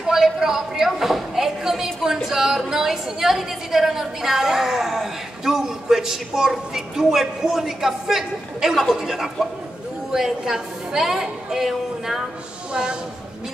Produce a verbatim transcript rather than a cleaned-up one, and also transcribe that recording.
Vuole proprio. Eccomi, buongiorno. I signori desiderano ordinare? Ah, dunque ci porti due buoni caffè e una bottiglia d'acqua. Due caffè e un'acqua.